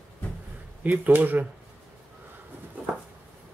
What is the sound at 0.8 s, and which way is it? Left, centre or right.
Speech, right.